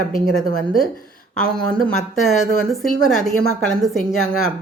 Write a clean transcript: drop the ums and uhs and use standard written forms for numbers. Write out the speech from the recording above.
அப்படிங்கிறது வந்து அவங்க வந்து மற்ற இது வந்து சில்வர் அதிகமாக கலந்து செஞ்சாங்க.